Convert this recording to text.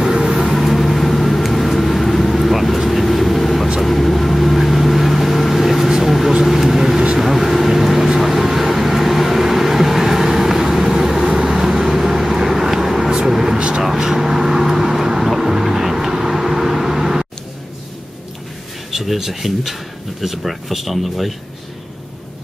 That doesn't anything, but if this all goes up in the air just now, you know what's happened. That's where we're going to start, not where we're going to end. So there's a hint that there's a breakfast on the way.